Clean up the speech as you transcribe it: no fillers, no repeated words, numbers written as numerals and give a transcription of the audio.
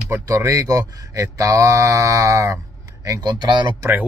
Puerto Rico, estaba en contra de los prejuicios.